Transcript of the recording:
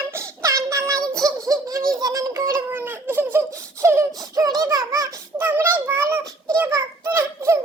ঠান্ডা লাগছে, আমি স্নান করবো না। ওরে বাবা, তোমরাই বলো প্রিয় ভক্তরা।